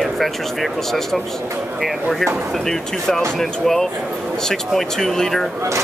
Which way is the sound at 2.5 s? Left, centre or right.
Centre.